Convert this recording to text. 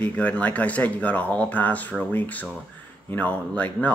Be good. And like I said, you got a hall pass for a week, so, you know, like, no.